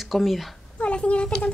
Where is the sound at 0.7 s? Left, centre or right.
Left.